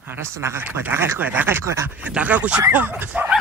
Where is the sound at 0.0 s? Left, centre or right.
Centre.